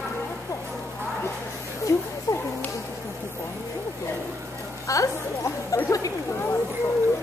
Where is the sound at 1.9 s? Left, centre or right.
Left.